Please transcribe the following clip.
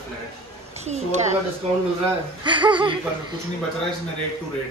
ठीक है। 100 रुपये का डिस्काउंट मिल रहा है। स्लीपर में कुछ नहीं बच रहा है इसमें, rate to rate.